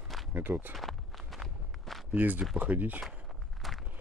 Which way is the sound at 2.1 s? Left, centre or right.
Right.